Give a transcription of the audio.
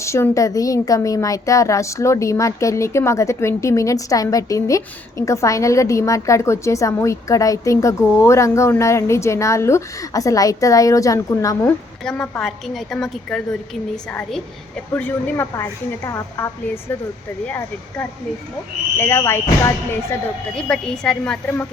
ఉంటుంది. ఇంకా మేమైతే ఆ రష్లో డీమార్ట్కి వెళ్ళి మాకైతే 20 మినిట్స్ టైం పట్టింది. ఇంకా ఫైనల్గా డీమార్ట్ కాడికి వచ్చేసాము. ఇక్కడ అయితే ఇంకా ఘోరంగా ఉన్నారండి జనాలు. అసలు అవుతుందా ఈరోజు అనుకున్నాము. మా పార్కింగ్ అయితే మాకు ఇక్కడ దొరికింది ఈసారి. ఎప్పుడు చూడండి మా పార్కింగ్ అయితే ఆ ప్లేస్లో దొరుకుతుంది, ఆ రెడ్ కార్ ప్లేస్లో లేదా వైట్ కార్ ప్లేస్లో దొరుకుతుంది. బట్ ఈసారి మాత్రం మాకు.